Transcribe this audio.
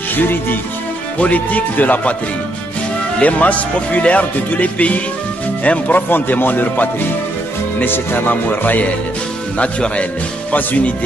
Juridique, politique de la patrie. Les masses populaires de tous les pays aiment profondément leur patrie. Mais c'est un amour réel, naturel, pas une idée.